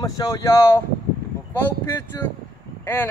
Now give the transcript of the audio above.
Gonna show y'all the before picture and